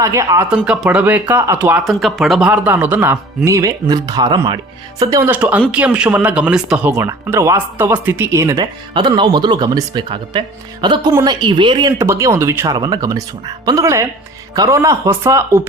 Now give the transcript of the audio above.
ಹಾಗೆ ಆತಂಕ ಪಡಬೇಕಾ ಅಥವಾ ಆತಂಕ ಪಡಬಾರ್ದಾ ಅನ್ನೋದನ್ನ ನೀವೇ ನಿರ್ಧಾರ ಮಾಡಿ. ಸದ್ಯ ಒಂದಷ್ಟು ಅಂಕಿಅಂಶವನ್ನ ಗಮನಿಸ್ತಾ ಹೋಗೋಣ. ಅಂದ್ರೆ ವಾಸ್ತವ ಸ್ಥಿತಿ ಏನಿದೆ ಅದನ್ನು ನಾವು ಮೊದಲು ಗಮನಿಸಬೇಕಾಗತ್ತೆ. ಅದಕ್ಕೂ ಮುನ್ನ ಈ ವೇರಿಯಂಟ್ ಬಗ್ಗೆ ಒಂದು ವಿಚಾರವನ್ನ ಗಮನಿಸೋಣ. ಬಂಧುಗಳೇ, ಕರೋನಾ ಹೊಸ ಉಪ